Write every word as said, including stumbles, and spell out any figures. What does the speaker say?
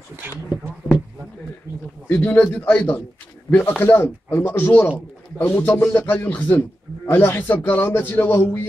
إذ نندد أيضا بالأقلام المأجورة المتملقة للمخزن على حساب كرامتنا وهويتنا.